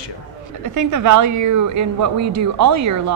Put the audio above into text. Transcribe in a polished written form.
I think the value in what we do all year long.